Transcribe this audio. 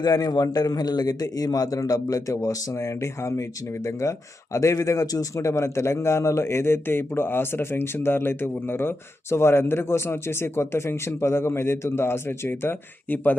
కానీ ఒంటరి మహిళలకైతే ఈ మాత్రం డబ్బులు అయితే వస్తున్నాయండి హామీ ఇచ్చిన విధంగా. అదేవిధంగా చూసుకుంటే మన తెలంగాణలో ఏదైతే ఇప్పుడు ఆసరా పెన్షన్దారులు అయితే ఉన్నారో, సో వారందరి కోసం వచ్చేసి కొత్త పెన్షన్ పథకం ఏదైతే ఉందో ఆసరా చేత ఈ పథకం.